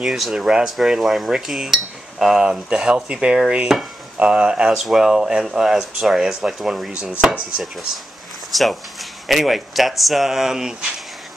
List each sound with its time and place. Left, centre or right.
0.0 s speech: centre
7.6 s speech: centre